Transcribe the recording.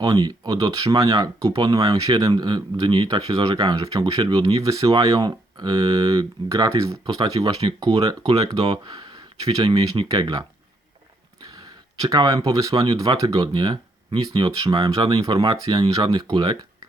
Oni od otrzymania kuponu mają 7 dni, tak się zarzekałem, że w ciągu 7 dni wysyłają gratis w postaci właśnie kulek do ćwiczeń mięśni Kegla. Czekałem po wysłaniu 2 tygodnie, nic nie otrzymałem, żadnej informacji ani żadnych kulek.